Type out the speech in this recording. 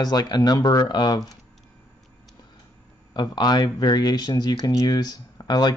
Has like a number of eye variations you can use. I like